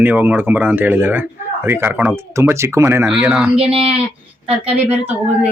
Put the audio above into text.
ಹೋಗಿ ನೋಡ್ಕೊಂಬರೋಣ ಅಂತ ಹೇಳಿದ್ದಾರೆ. ಅದಕ್ಕೆ ಕರ್ಕೊಂಡು ಹೋಗ್ತೀವಿ. ತುಂಬ ಚಿಕ್ಕ ಮನೆ ನನಗೇನೋ. ಹಂಗೇನೆ ತರಕಾರಿ ಬೇರೆ ತಗೊಬಂದ್ವಿ.